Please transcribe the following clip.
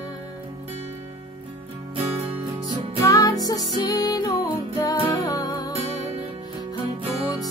Sukad sa sinugdan hangtod.